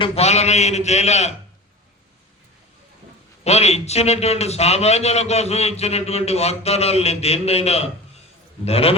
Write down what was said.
పాలన ఈయన చేయలే. పోనీ ఇచ్చినటువంటి సామాన్యుల కోసం ఇచ్చినటువంటి వాగ్దానాల్ని దేన్నైనా.